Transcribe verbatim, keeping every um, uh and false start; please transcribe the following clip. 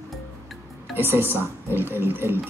Es esa, el, el, el